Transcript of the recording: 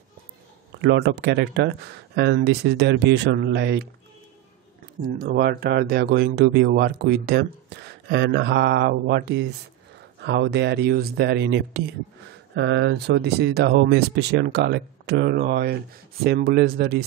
Lot of character, and this is their vision, like what are they going to be work with them and how they are use their NFT. And so this is the home special collector oil symbols the.